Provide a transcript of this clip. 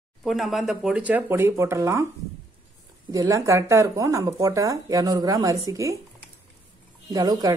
இப்போ நம்ம அந்த பொடிச்ச பொடியை போட்டுடலாம். இதெல்லாம் கரெக்டாக இருக்கும். நம்ம போட்ட 200 கிராம் அரிசிக்கு இந்த அளவு.